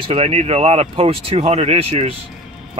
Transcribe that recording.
Because I needed a lot of post 200 issues.